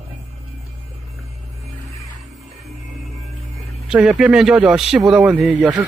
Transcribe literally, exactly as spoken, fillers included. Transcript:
这些边边角角细部的问题也是。